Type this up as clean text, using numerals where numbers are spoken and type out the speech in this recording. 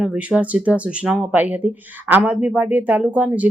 વિશ્વાસ જીતવા સૂચનાઓ અપાઈ હતી. આમ આદમી પાર્ટીએ તાલુકા અને જિલ્લા.